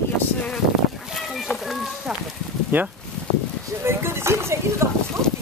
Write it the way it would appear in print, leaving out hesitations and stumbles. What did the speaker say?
Eerst begin echt gewoon op alleen steppen. Ja? Maar je kunt zien, we zijn iedere dag op.